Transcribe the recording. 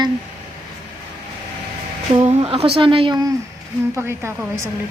So, ako sana yung pakita ko guys saglit.